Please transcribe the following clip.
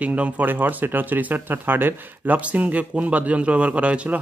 Kingdom for a horse, এটা হচ্ছে Richard থার্ডের। লাভ সিনকে কোন বাদ্যযন্ত্র ব্যবহার করা হয়েছিল?